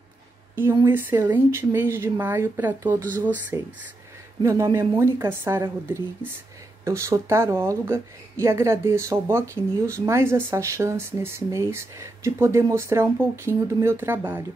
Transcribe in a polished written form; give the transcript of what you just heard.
E um excelente mês de maio para todos vocês. Meu nome é Mônica Sara Rodrigues, eu sou taróloga e agradeço ao Boqnews mais essa chance nesse mês de poder mostrar um pouquinho do meu trabalho.